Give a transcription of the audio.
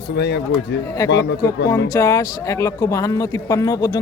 ভেঙে বলছে। 1,50,000, 1,52,000, 53 পর্যন্ত।